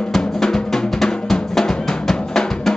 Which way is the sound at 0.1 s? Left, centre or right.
Centre.